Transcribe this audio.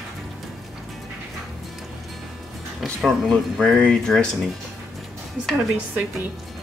It's starting to look very dressing-y. It's going to be soupy.